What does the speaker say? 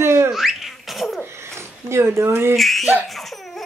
No, no, no.